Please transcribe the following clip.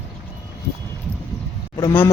આપણે મામા.